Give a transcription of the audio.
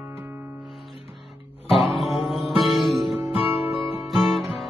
Are we?